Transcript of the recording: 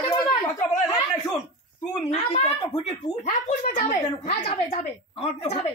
কথা বলে লাভ নাই, শোন তুই মুরগি কত খুঁজি পুষ। হ্যাঁ পুষবে, যাবে, হ্যাঁ যাবে, যাবে, আমার যাবে।